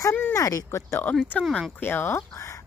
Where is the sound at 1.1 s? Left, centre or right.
Left.